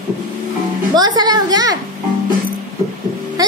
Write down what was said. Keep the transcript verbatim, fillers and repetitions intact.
बहुत सारा हो गया।